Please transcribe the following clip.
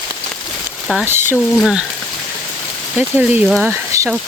Tav su mas peb thiaj li yuav sau.